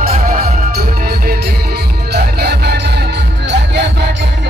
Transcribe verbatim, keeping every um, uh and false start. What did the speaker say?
तूने। लगे।